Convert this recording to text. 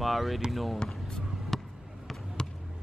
Already knowing.